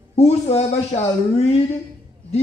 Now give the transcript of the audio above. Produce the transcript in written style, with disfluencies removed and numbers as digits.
Whosoever shall read.